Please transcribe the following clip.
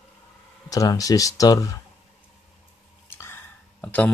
Transistor atau.